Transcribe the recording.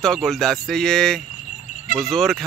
تا گلدسته بزرگ.